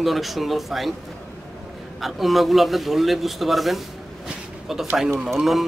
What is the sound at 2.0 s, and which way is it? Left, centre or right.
A man's voice, centre.